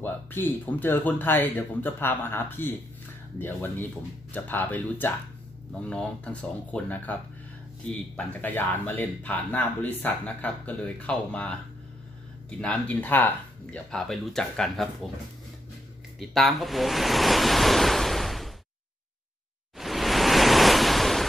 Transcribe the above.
ว่าพี่ผมเจอคนไทยเดี๋ยวผมจะพามาหาพี่ เดี๋ยววันนี้ผมจะพาไปรู้จักน้องๆทั้งสองคนนะครับ ที่ปั่นจักรยานมาเล่นผ่านหน้าบริษัทนะครับ ก็เลยเข้ามา กินน้ำกินท่า เดี๋ยวพาไปรู้จักกันครับผม ติดตามครับผม